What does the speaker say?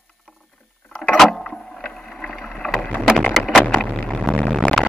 (no speech)